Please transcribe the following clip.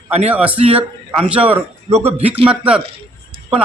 आणि अशी एक आमच्यावर लोक भीक मागतात. पण.